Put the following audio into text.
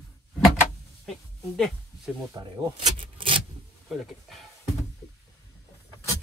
はい。で、背もたれを、これだけ。